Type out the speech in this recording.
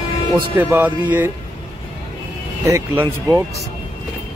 उसके बाद भी ये एक लंच बॉक्स।